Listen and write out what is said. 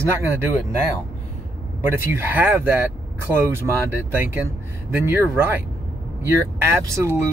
Not going to do it now. But if you have that closed-minded thinking, then you're right. You're absolutely